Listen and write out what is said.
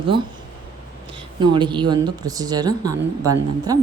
ನೋಡಿ, ಈ ಒಂದು ಪ್ರೊಸೀಜರು ನಾನು ಬಂದ ನಂತರ.